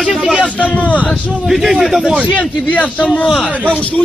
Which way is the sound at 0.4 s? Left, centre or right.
Left.